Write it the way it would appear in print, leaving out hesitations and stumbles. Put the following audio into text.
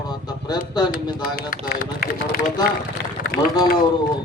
ಮಾಡುವಂತ ಪ್ರಯತ್ನ ನಿಮ್ಮಿಂದ ಆಗ್ಲಂತ ವಿನಂತಿ ಮಾಡ್ಕೊಳ್ತಾ, ಮೃಣಾಲ್ ಅವರು.